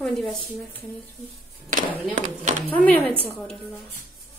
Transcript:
Come diversi il meccanismo? Allora, prendiamo tutti i capelli. Fammi la mezza coda allora.